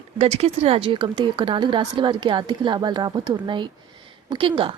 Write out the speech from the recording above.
గజకేసరి రాజయోగంతో ఈ యొక్క 4 రాశుల వారికి ఆర్థిక లాభాలు రాబోతూ ఉన్నాయి. ముఖ్యంగా